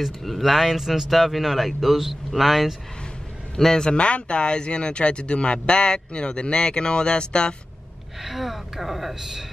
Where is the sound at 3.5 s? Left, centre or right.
Centre.